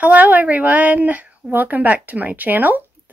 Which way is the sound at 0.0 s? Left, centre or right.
Right.